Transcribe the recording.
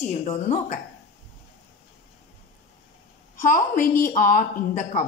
ഉണ്ടോ എന്ന് നോക്കാൻ. How many are in the cupboard?